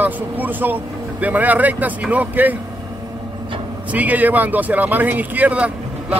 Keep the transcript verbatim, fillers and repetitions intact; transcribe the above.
Su curso de manera recta, sino que sigue llevando hacia la margen izquierda.